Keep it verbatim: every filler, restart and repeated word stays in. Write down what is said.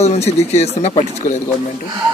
నుంచి దీక్ష చేస్తున్నా పట్టించుకోలేదు గవర్నమెంట్.